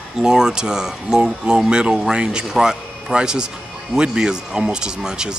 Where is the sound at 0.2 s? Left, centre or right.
Centre.